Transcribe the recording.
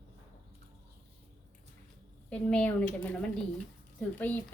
เป็นแมวเนี่ยจะแม่นว่ามันดี ถือไป